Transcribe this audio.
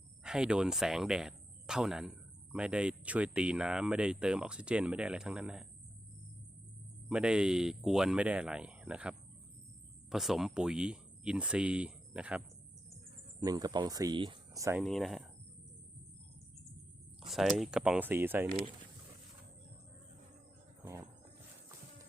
ให้โดนแสงแดดเท่านั้น ไม่ได้ช่วยตีน้ำไม่ได้เติมออกซิเจน ไม่ได้อะไรทั้งนั้นนะ ไม่ได้กวนไม่ได้อะไรนะครับ ผสมปุ๋ยอินทรีย์นะครับ หนึ่งกระป๋องสีไซส์นี้นะฮะ ไซส์กระป๋องสีไซส์นี้ นะครับ